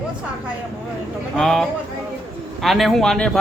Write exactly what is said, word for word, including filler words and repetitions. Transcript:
ઓછા ખાય એમ હવે. હા. આને હું આને.